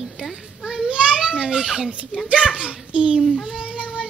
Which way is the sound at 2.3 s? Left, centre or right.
Right.